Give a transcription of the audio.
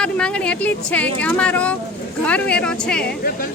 અમારી માંગણી એટલી જ છે કે અમારો ઘર વેરો છે.